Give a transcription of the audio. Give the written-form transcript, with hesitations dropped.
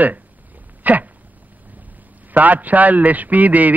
സാക്ഷാൽ ലക്ഷ്മി ദേവി.